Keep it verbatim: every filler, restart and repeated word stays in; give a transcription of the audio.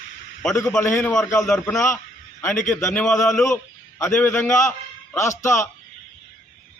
బడుగు బలహీన వర్గాల తరపున ఆయనకి ధన్యవాదాలు. అదేవిధంగా రాష్ట్ర.